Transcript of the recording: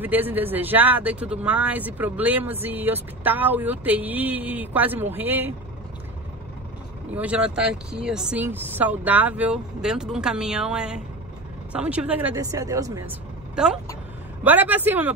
Gravidez indesejada e tudo mais, e problemas, e hospital, e UTI, e quase morrer. E hoje ela tá aqui, assim, saudável, dentro de um caminhão, é só motivo de agradecer a Deus mesmo. Então, bora pra cima, meu.